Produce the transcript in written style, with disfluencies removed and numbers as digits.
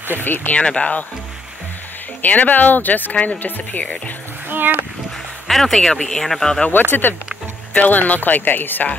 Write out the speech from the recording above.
Defeat Annabelle. Annabelle just kind of disappeared. Yeah. I don't think it'll be Annabelle, though. What did the villain look like that you saw?